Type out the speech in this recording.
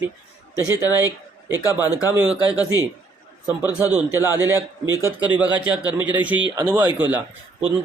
तसेच त्यांना एका बांधकाम व्यावसायिकाशी संपर्क साधून त्याला आलेल्या मिळकत कर विभागाच्या कर्मचाऱ्याविषयी अनुभव ऐकवला. परंतु.